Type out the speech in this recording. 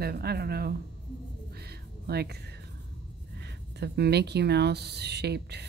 I don't know, like the Mickey Mouse shaped